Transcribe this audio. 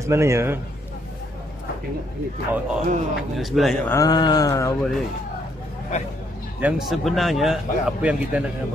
Sebenarnya, oh, yang sebenarnya, boleh. Yang sebenarnya apa yang kita nak.